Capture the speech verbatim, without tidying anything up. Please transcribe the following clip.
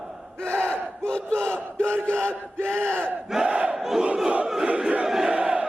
Ne mutlu Türk'üm diye. Ne mutlu Türk'üm diye.